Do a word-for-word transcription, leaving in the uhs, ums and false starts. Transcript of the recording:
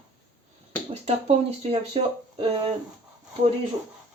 Ось так повністю я все е, поріжу.